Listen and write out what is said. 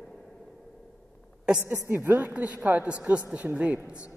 Es ist die Wirklichkeit des christlichen Lebens.